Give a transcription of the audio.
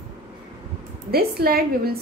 This slide we will